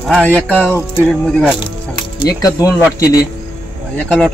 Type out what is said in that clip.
हा, एका पिरियडमध्ये घालून सगळं. एक का दोन लॉट केले? एका लॉट.